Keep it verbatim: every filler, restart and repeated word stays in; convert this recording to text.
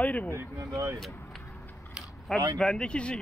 İri bu. Benimkinden daha iyi. Ha, Aynı. Bendeki.